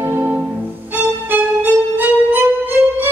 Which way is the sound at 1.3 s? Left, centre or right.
Right.